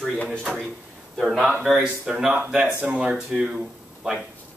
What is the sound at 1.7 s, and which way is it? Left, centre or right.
Speech, centre.